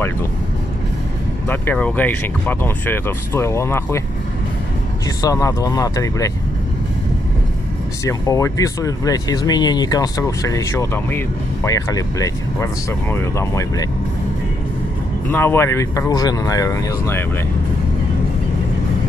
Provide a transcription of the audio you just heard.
Асфальту. До первого гаишника, потом все это в стойло нахуй. Часа на два, на три, блядь. Всем повыписывают, блядь, изменения конструкции или чего там. И поехали, блядь, в рассыпную домой, блядь. Наваривать пружины, наверное, не знаю, блядь.